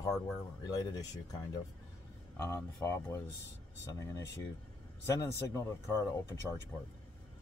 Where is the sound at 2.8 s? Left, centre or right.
Centre.